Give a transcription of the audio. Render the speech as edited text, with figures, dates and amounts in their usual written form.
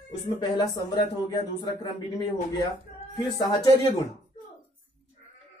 उसमें पहला संवृत हो गया, दूसरा क्रम विनिमय हो गया, फिर साहचर्य गुण।